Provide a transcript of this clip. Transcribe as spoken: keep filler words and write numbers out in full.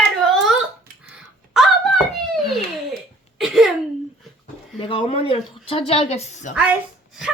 바로 어머니. 내가 어머니를 독차지하겠어. 아이.